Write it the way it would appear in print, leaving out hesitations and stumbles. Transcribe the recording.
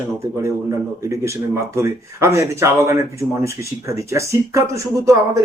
হতে পারে, অন্যান্য এডুকেশনের মাধ্যমে আমি একটা চা বাগানের কিছু মানুষকে শিক্ষা দিচ্ছি। আর শিক্ষা তো শুধু তো আমাদের।